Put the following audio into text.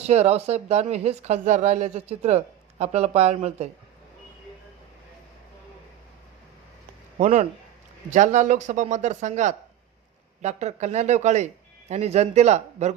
रावसाहेब दानवे हेच खासदार राहिल्याचं चित्र आपल्याला पाहायला मिळतं आहे. म्हणून जालना लोकसभा मतदारसंघात डॉक्टर कल्याणराव काळे यांनी जनतेला भरघोस.